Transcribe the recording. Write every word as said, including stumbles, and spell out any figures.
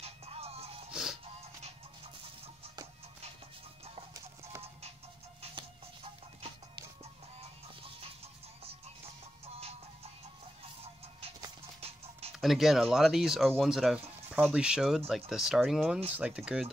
And again, a lot of these are ones that I've probably showed, like the starting ones, like the good.